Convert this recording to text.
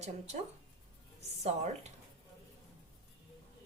ಚಮಚ ಸಾಲ್ಟ್.